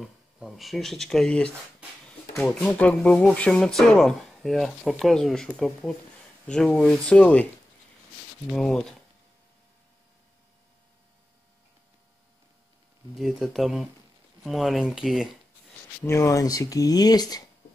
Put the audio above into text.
Там шишечка есть. Вот, ну как бы в общем и целом я показываю, что капот живой и целый. Ну вот. Где-то там маленькие нюансики есть.